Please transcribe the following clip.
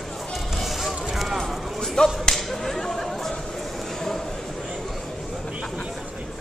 Stop.